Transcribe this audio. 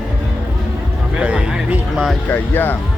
ไก่พิมายไก่ย่าง